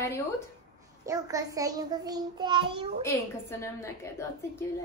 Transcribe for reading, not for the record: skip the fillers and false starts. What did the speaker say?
Interjút. Jó, köszönjük az interjút. Én köszönöm neked, Laci Gyula.